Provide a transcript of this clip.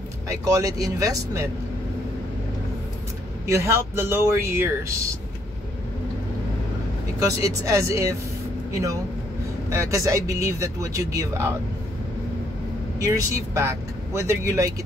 I call it investment. You help the lower years because it's as if, because I believe that what you give out, you receive back, whether you like it.